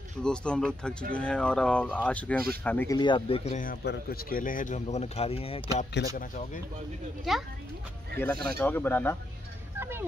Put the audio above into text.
तो दोस्तों हम लोग थक चुके हैं और अब आ चुके हैं कुछ खाने के लिए। आप देख रहे हैं यहाँ पर कुछ केले हैं जो हम लोगों ने खा रही हैं। क्या आप केला खाना चाहोगे? क्या केला खाना चाहोगे? बनाना? अभी।